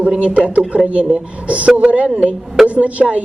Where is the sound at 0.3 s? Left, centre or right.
Right.